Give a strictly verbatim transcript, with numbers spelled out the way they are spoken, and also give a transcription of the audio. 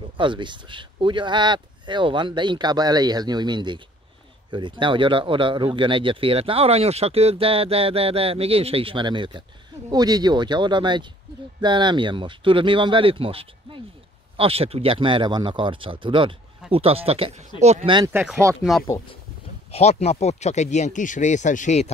Az biztos. Úgy, hát jó van, de inkább a elejéhez nyújj mindig. Judit, nehogy oda, oda rúgjon egyet véletlen. Aranyosak ők, de, de, de, de, még én se ismerem őket. Úgy így jó, hogyha oda megy, de nem jön most. Tudod, mi van velük most? Azt se tudják, merre vannak arccal, tudod? Utaztak, ott mentek hat napot. Hat napot csak egy ilyen kis részen sétáltak.